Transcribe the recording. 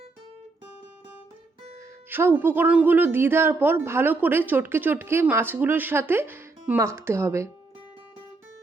সব উপকরণগুলো দিয়ে দেওয়ার পর ভালো করে চটকে চটকে মাছগুলোর সাথে মাখতে হবে।